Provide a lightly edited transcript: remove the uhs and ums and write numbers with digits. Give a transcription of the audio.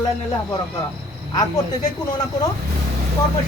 লাইনে লেখাপড়া করা, আর প্রত্যেকে কোনো না কোনো কর্মের।